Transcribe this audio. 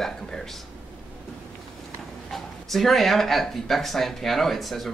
That compares. So here I am at the Bechstein piano. It says over